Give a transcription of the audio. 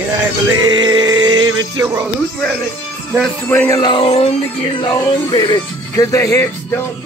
I believe it's your world. Who's ready to swing along to get along, baby? 'Cause the hips don't.